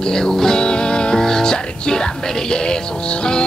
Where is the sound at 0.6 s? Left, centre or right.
Left.